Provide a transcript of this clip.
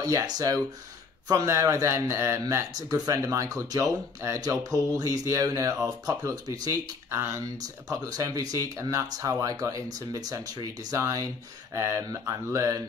Yeah, so from there, I then met a good friend of mine called Joel Poole. He's the owner of Populuxe Boutique and Populuxe Home Boutique, and that's how I got into mid-century design and learned.